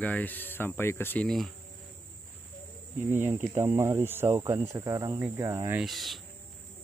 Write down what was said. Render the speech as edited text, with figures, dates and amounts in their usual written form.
Guys, sampai ke sini. Ini yang kita merisaukan sekarang nih guys.